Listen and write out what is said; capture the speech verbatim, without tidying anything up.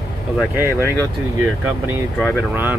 I was like, hey, let me go to your company, drive it around.